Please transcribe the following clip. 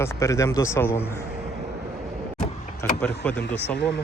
Зараз перейдемо до салону. Так, переходимо до салону.